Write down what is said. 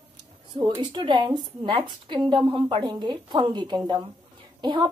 So students, next kingdom हम पढ़ेंगे fungi kingdom. यहाँ।